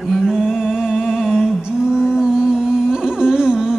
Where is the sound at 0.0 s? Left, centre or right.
Centre.